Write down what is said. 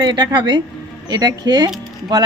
এটা খাবে, এটা খেয়ে গলা।